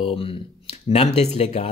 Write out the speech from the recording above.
Ne-am dezlegat.